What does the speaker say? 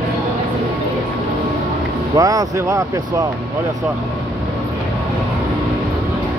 Quase lá, pessoal. Olha só.